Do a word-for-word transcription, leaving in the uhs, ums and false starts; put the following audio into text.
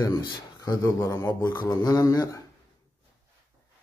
Koridorlar ham oboy qilingan hamma.